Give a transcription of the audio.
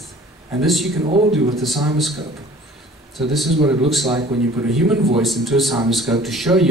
And this you can all do with the CymaScope. So this is what it looks like when you put a human voice into a CymaScope to show you